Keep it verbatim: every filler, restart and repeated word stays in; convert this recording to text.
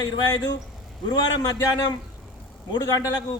ఇరవై ఐదు గురువారం మధ్యాహ్నం మూడు గంటలకు.